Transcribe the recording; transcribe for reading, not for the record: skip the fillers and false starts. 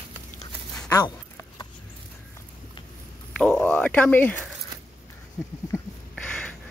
Ow. Oh, tummy.